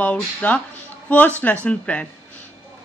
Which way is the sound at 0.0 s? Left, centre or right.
Centre.